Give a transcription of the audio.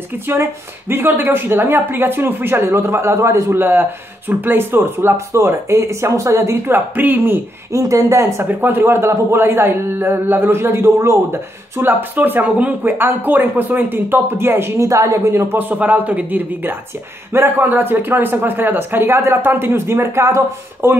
Descrizione. Vi ricordo che è uscita la mia applicazione ufficiale, la trovate sul Play Store, sull'App Store, e siamo stati addirittura primi in tendenza per quanto riguarda la popolarità e la velocità di download sull'App Store. Siamo comunque ancora in questo momento in top 10 in Italia, quindi non posso far altro che dirvi grazie. Mi raccomando ragazzi, per chi non l'avesse ancora scaricata, scaricatela, tante news di mercato.